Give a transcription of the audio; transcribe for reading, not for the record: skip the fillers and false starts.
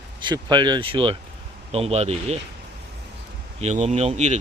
18년 10월 long body 영업용 1억.